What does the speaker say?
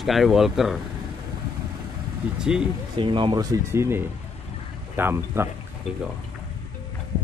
Skywalker. Siji sing nomor siji nih dump truck iku.